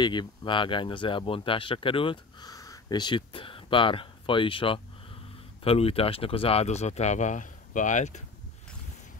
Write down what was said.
Régi vágány az elbontásra került, és itt pár fa is a felújításnak az áldozatává vált.